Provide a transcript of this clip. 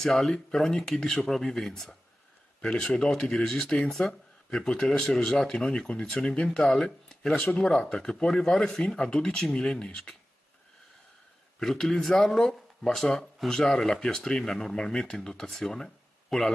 Per ogni kit di sopravvivenza, per le sue doti di resistenza, per poter essere usato in ogni condizione ambientale e la sua durata che può arrivare fino a 12.000 inneschi. Per utilizzarlo basta usare la piastrina normalmente in dotazione o la